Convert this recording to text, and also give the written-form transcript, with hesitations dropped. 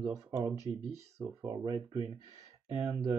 Of RGB, so for red, green, and